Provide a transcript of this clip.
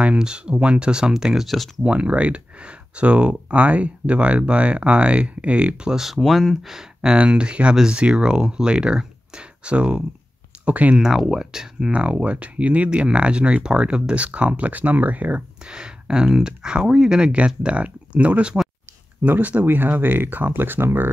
Times 1 to something is just 1, right? So I divided by IA plus 1, and you have a 0 later. So, okay, now what? Now what? You need the imaginary part of this complex number here. And how are you going to get that? Notice that we have a complex number.